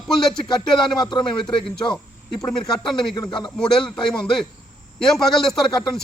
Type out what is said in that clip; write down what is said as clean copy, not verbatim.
అప్పులు తెచ్చి కట్టేదాన్ని మాత్రం మేము వ్యతిరేకించాం. ఇప్పుడు మీరు కట్టండి, మీకు 3 ఏళ్ళు టైం ఉంది, ఏం పగలు తెస్తారు కట్టండి.